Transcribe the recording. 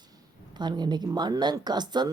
பாருங்கள், இன்றைக்கி மனம்.